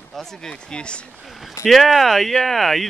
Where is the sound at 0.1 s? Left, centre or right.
Centre.